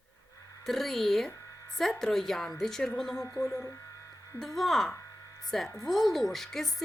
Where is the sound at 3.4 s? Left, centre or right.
Left.